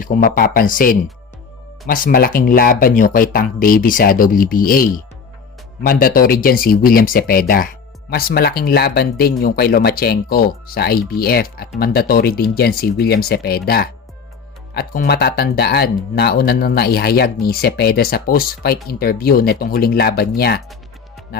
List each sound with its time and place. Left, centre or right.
0.0 s speech: left